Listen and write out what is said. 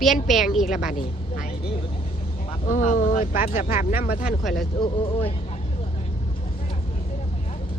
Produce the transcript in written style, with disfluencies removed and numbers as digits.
ปลี่ยนแปลงอีกละบัดนี้ โอ้ย ปรับสภาพนำบ่ทันข่อยละ โอ้ย โอ้ย โอ้ย